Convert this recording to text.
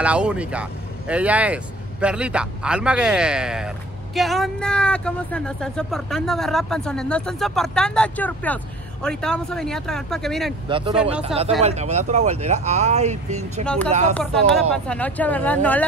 La única. Ella es Perlita Almaguer. ¿Qué onda? ¿Cómo se nos están soportando, verdad, panzones? No están soportando, churpios. Ahorita vamos a venir a tragar para que miren. Date una vuelta, date una vuelta, date una vuelta. Ay, pinche No está soportando la panzanocha, ¿verdad? No la